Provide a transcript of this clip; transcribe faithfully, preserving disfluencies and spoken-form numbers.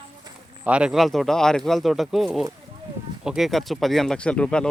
ఆరు ఎకరాల తోట. ఆరు ఎకరాల తోటకు ఒకే ఖర్చు పదిహేను లక్షల రూపాయలు.